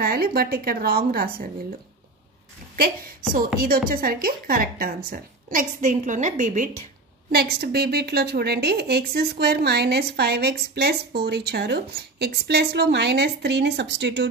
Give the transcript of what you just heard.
రాయాలి, బట్ ఇక్కడ రాంగ్ రాశారు వీళ్ళు. ఓకే, సో ఇది వచ్చేసరికి correct answer. Next దీంట్లోనే బీబిట్. నెక్స్ట్ బీబిట్లో చూడండి, x square minus 5x plus 4 ఇచ్చారు. ఎక్స్ ప్లస్లో -3ని సబ్స్టిట్యూట్.